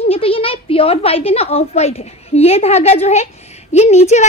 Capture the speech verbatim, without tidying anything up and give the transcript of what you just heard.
तो ये ना प्योर वाइट है ना ऑफ वाइट है। ये धागा जो है ये नीचे।